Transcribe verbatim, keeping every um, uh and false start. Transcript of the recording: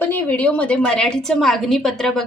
आपण या व्हिडिओमध्ये मराठीचं मागणी पत्र.